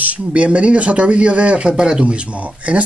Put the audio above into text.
Bienvenidos a otro vídeo de Repara tú mismo. En